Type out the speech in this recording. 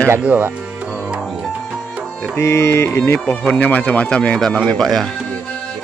Jaga, Pak. Oh, iya. Jadi ini pohonnya macam-macam yang tanam nih, Pak ya. Iya.